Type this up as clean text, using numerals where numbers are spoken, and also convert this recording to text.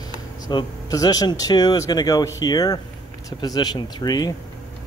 So position 2 is going to go here to position 3.